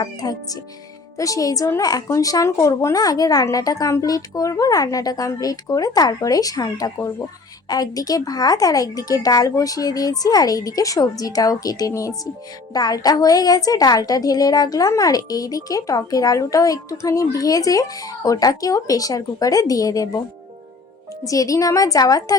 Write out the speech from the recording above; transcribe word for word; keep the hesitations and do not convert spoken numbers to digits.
থাকছে। তো সেই জন্য এখন স্নান করব না, আগে রান্নাটা কমপ্লিট করব। রান্নাটা কমপ্লিট করে তারপরেই স্নানটা করব। একদিকে ভাত আর একদিকে ডাল বসিয়ে দিয়েছি, আর এইদিকে সবজিটাও কেটে নিয়েছি। ডালটা হয়ে গেছে, ডালটা ঢেলে রাখলাম। আর এইদিকে টকের আলুটাও একটুখানি ভেজে ওটাকেও প্রেশার কুকারে দিয়ে দেব। যেদিন আমার যাওয়ার থাকবে।